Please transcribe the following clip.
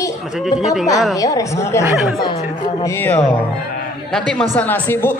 Mesin cucinya tinggal. Yo, rice cooker di rumah. Iyo. Nanti masak nasi, Bu.